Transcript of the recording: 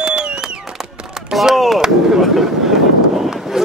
So.